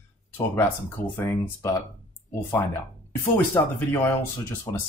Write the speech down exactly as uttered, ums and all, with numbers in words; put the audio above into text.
talk about some cool things, but we'll find out. Before we start the video, I also just want to